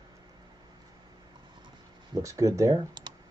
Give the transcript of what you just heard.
Looks good there.